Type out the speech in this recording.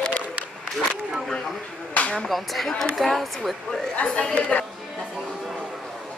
And I'm going to take you guys with us.